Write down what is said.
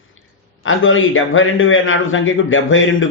అందువల్ల ఈ 72,000 నాడుల సంఖ్యకు 72.